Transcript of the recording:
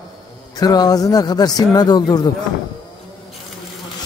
Tırı ağzına kadar silme doldurduk.